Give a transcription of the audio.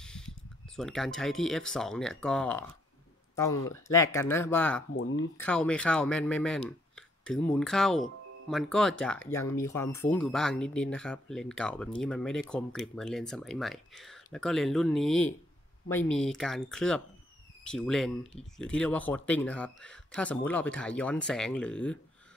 ส่วนการใช้ที่ f2 เนี่ยก็ ต้องแลกกันนะว่าหมุนเข้าไม่เข้าแม่นไม่แม่น ถึงหมุนเข้ามันก็จะยังมีความฟุ้งอยู่บ้างนิดๆนะครับ เลนส์เก่าแบบนี้มันไม่ได้คมกริบเหมือนเลนส์สมัยใหม่ แล้วก็เลนส์รุ่นนี้ ไม่มีการเคลือบ ผิวเลนส์หรือที่เรียกว่า coating นะครับ ถ้าสมมุติเราไปถ่ายย้อนแสงหรือ